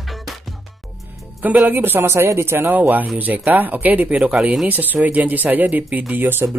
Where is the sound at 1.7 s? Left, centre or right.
Right.